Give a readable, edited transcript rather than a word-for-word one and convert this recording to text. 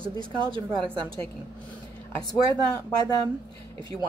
Of these collagen products I'm taking. I swear by them. If you want